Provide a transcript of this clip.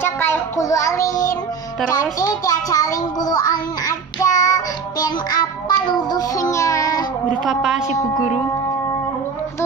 Kayak guru Alin. Terus? Jadi diajarin guru Alin aja biar apa lulusnya. Huruf apa sih Bu Guru?